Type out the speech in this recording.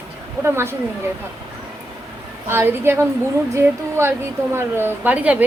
ওটা মাসি নিয়ে যাবে, থাক। আর এদিকে এখন বুনুর যেহেতু আর কি তোমার বাড়ি যাবে।